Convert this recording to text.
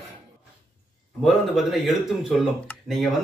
முதல்ல வந்து பார்த்தீங்கன்னா எழுத்தும் சொல்லும். நீங்கள் வந்து